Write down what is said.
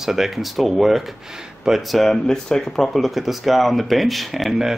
So they can still work. But let's take a proper look at this guy on the bench and